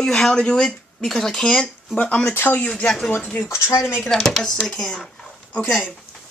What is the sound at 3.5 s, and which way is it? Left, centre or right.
Speech, left.